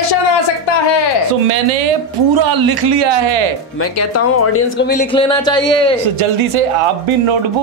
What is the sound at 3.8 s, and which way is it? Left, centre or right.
Speech, left.